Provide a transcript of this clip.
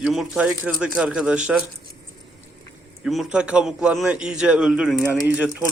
Yumurtayı kırdık arkadaşlar. Yumurta kabuklarını iyice öldürün. Yani iyice toz.